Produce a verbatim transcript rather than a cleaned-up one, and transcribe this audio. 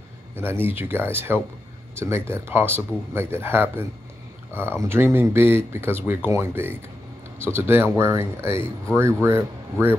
And I need you guys' help to make that possible, make that happen. Uh, I'm dreaming big because we're going big. So today I'm wearing a very rare, rare.